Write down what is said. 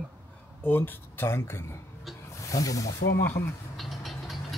Und tanken. Ich kann es auch nochmal vormachen.